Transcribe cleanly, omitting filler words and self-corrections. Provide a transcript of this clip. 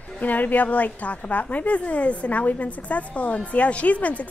You know, to be able to like talk about my business and how we've been successful and see how she's been successful.